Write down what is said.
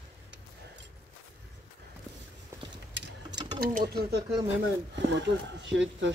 Bu motoru takarım hemen, motor şey.